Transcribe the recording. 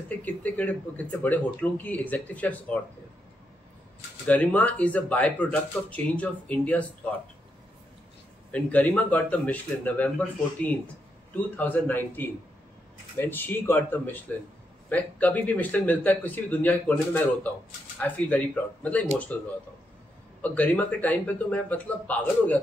कितने कितने बड़े होटलों की एग्जीक्यूटिव शेफ्स औरतें हैं। Garima is a by product of change of India's thought. When Garima got the Michelin November 14th, 2019, when she got the Michelin, मैं कभी भी मिशलिन मिलता है किसी भी दुनिया के कोने में, मैं रोता हूँ। I feel very proud, मतलब इमोशनल हो जाता हूँ। और गरिमा के टाइम पे तो मैं मतलब पागल हो गया।